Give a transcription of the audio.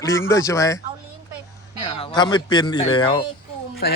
ลิงก์ด้วยใช่ไหม เอาลิงก์ไป เนี่ยครับ ทำไม่เป็นอีกแล้ว ในกลุ่ม